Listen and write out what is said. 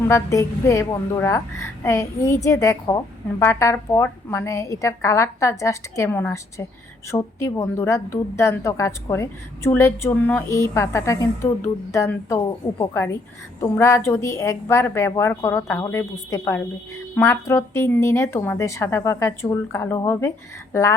তোমরা দেখবে বন্ধুরা, এই যে দেখো বাটার পর মানে এটার কালারটা জাস্ট কেমন আসছে। সত্যি বন্ধুরা দুর্দান্ত কাজ করে চুলের জন্য এই পাতাটা কিন্তু দুর্দান্ত উপকারী। তোমরা যদি একবার ব্যবহার করো তাহলে বুঝতে পারবে। মাত্র 3 দিনে তোমাদের সাদা পাকা চুল কালো হবে, লাল।